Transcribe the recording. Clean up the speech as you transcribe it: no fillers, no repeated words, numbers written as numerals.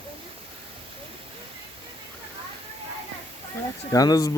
Yalnız.